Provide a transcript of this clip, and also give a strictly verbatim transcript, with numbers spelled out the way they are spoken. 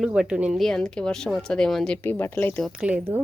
పట్టి ఉన్నింది, అందుకే వర్షం వచ్చదేమో అని చెప్పి బట్టలు అయితే ఉతకలేదు.